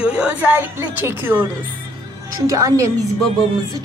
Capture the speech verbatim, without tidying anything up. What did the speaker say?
Özellikle çekiyoruz. Çünkü annemizi babamızı.